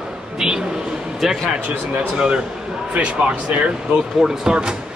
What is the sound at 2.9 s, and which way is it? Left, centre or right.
Speech, right.